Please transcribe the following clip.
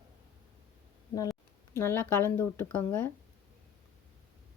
நல்லா கலந்து விட்டுக்கோங்க.